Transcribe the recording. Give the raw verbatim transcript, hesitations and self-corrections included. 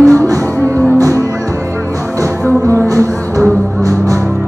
You see from my soul.